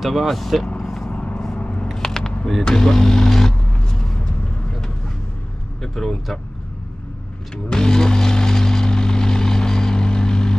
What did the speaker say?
Watt, vedete qua, è pronta. Mettiamo lungo.